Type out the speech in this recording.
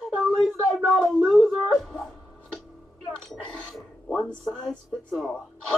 At least I'm not a loser. One size fits all.